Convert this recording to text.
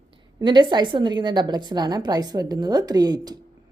ഇതിന്റെ സൈസ് വന്നിരിക്കുന്നത് XXL ആണ്. പ്രൈസ് വരുന്നത് 380.